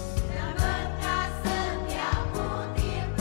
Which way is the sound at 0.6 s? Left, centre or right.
Centre.